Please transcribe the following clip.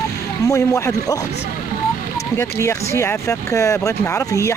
المهم واحد الأخت قالت لي أختي عافاك بغيت نعرف، هي.